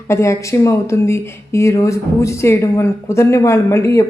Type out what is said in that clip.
అది అక్షయం అవుతుంది. ఈరోజు పూజ చేయడం వల్ల కుదరని వాళ్ళు మళ్ళీ.